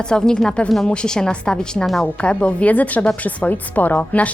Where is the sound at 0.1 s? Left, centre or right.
Centre.